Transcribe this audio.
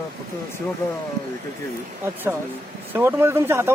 फक्त शेवटला हे केली. अच्छा, शेवटमध्ये तुमच्या हाता.